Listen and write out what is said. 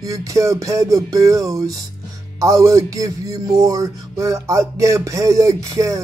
You can pay the bills. I will give you more when I get paid again.